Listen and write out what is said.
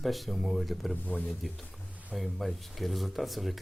Безпечні умови для перебування діток. Мають такий результат, це вже.